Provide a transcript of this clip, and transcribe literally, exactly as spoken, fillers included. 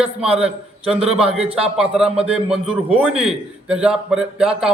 स्मारक चंद्रभागेच्या पात्रामध्ये मंजूर होऊनही त्याच्या पर त्या काम.